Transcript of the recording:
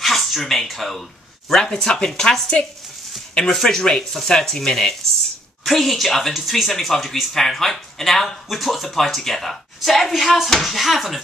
Has to remain cold. Wrap it up in plastic and refrigerate for 30 minutes. Preheat your oven to 375 degrees Fahrenheit, and now we put the pie together. So every household should have one of